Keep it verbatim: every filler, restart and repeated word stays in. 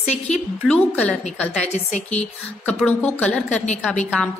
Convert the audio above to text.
कि blue colour निकलता है, जिससे कि कपड़ों को कलर करने का भी काम।